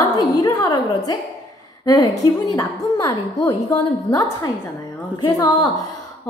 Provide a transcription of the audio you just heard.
나한테 일을 하라 그러지? 네, 기분이 나쁜 말이고 이거는 문화 차이잖아요. 그래서